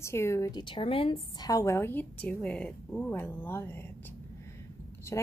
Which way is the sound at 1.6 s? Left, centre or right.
Left.